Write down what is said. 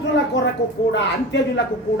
కొరకు కూడా, అంత్యజులకు కూడా.